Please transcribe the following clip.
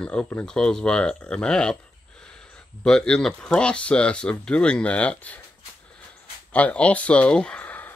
Open and close via an app. But in the process of doing that, I also